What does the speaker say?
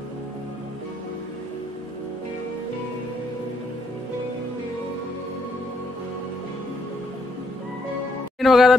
वगैरह।